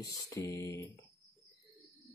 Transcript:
Di.